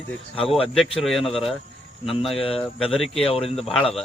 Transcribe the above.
ಹಾಗೂ ಅಧ್ಯಕ್ಷರು ಏನದಾರ, ನನ್ನ ಬೆದರಿಕೆ ಅವರಿಂದ ಭಾಳ ಅದ.